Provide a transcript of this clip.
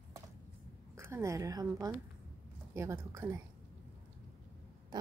큰 애를 한번, 얘가 더 크네.